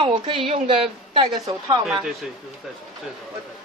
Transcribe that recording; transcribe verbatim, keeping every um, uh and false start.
我可以用个戴个手套吗？对对对，就是戴手，最好。